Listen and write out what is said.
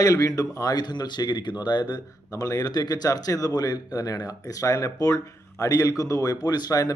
വീണ്ടും ആയുധങ്ങൾ ശേഖരിക്കുന്നു. അതായത് നമ്മൾ നേരത്തെയൊക്കെ ചർച്ച ചെയ്തതുപോലെ തന്നെയാണ്, ഇസ്രായേലിന് എപ്പോൾ അടിയേൽക്കുന്നുവോ, എപ്പോൾ ഇസ്രായേലിന്റെ